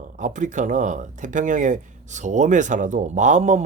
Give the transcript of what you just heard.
아프리카나 태평양의 섬에 살아도 마음만.